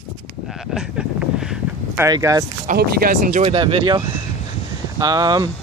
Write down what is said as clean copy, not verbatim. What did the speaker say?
Alright guys, I hope you guys enjoyed that video.